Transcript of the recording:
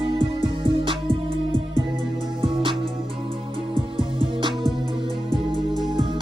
(no speech)